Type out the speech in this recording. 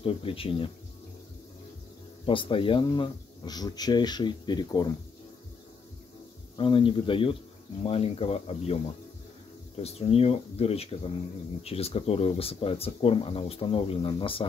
Причине. Постоянно жутчайший перекорм. Она не выдает маленького объема. То есть у нее дырочка, там, через которую высыпается корм, она установлена на самом